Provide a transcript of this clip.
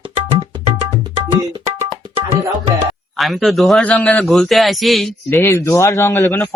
আমি তো দোহার জঙ্গলে ঘুরতে আসি, দেখি দোহার জঙ্গলে কোনো।